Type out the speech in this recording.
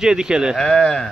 Dikeli. He.